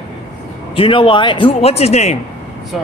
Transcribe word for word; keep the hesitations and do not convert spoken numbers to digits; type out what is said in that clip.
Do you know why? Who? What's his name?